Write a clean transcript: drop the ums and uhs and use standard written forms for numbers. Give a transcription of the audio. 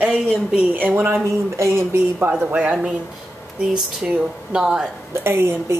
A and B, and when I mean A and B, by the way, I mean these two, not A and B.